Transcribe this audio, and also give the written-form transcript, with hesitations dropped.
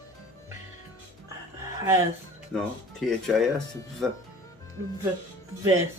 Has. No, T-H-I-S. V. V. This.